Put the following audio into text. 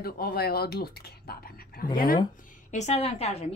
Ovo je od lutke baba napravljena. Bravo. E sad vam kažem,